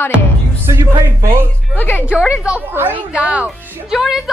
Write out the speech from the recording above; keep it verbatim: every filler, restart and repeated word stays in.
It. So you paid both? Look at Jordan's all freaked out. Jordan's